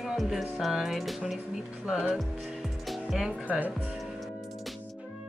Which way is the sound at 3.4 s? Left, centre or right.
Right.